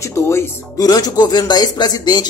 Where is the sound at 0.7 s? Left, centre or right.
Left.